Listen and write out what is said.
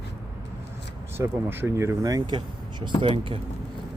Все по машині рівненьке, чистеньке.